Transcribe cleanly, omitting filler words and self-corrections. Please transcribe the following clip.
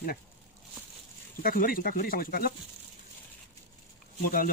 Như này. Chúng ta khứa đi, xong rồi chúng ta ướp một lượt.